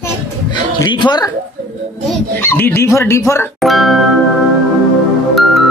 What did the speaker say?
D for D, D for D for.